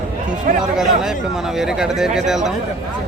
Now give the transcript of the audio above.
చూసుకున్నారు కదన్నా, ఇప్పుడు మనం వేరే కట్ట దగ్గరికి అయితే వెళ్దాం.